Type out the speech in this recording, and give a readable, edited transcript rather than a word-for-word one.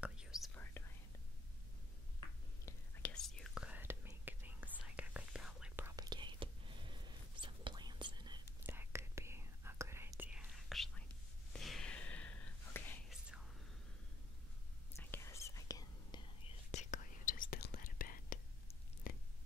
Use for it, right? I guess you could make things like I could probably propagate some plants in it. That could be a good idea, actually. Okay, so I guess I can tickle you just a little bit.